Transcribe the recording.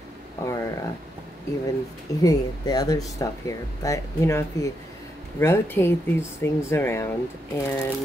or even any of the other stuff here. But, you know, if you rotate these things around and